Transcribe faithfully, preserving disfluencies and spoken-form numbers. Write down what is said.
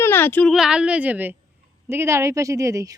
না, চুলগুলো আল হয়ে যাবে। দেখি দাঁড়া, এই পাশে দিয়ে দিই।